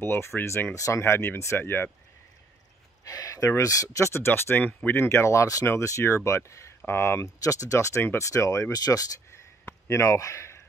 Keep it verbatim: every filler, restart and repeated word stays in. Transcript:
Below freezing. The sun hadn't even set yet. There was just a dusting. We didn't get a lot of snow this year, but um, just a dusting, but still, it was just, you know,